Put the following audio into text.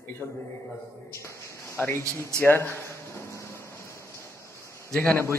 এইসব জায়গায় ক্লাস করি। আর এই সেই চেয়ার যেখানে বসে।